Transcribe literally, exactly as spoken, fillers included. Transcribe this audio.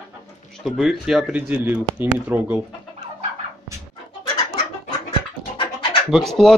чтобы их я определил и не трогал. В эксплуатации.